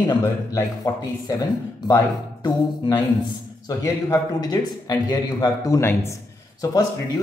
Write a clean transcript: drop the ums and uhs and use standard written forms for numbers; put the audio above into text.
Number like 47 by 2 nines. So here you have 2 digits and here you have 2 nines. So first reduce.